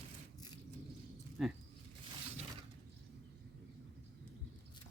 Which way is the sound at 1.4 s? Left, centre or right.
Centre.